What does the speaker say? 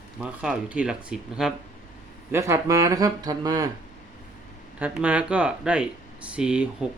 มาเข้าอยู่ที่หลัก10นะครับ แล้วถัดมานะครับ ถัดมาก็ได้ 4 6